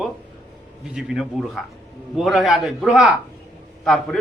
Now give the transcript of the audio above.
BJP no vote rwkha. Bo hai adai, bo rwkha. Tarpore.